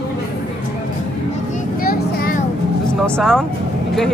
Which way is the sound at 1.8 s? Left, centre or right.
Left.